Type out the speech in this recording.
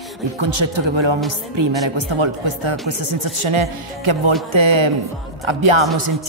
Il concetto che volevamo esprimere, questa sensazione che a volte abbiamo, sentiamo.